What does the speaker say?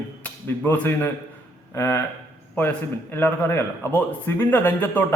Big ബോസിൽ നിന്ന് പോയ സിബിൻ എല്ലാവർക്കും അറിയാലോ. അപ്പോൾ സിബിന്റെ നെഞ്ചത്തോട്ട്.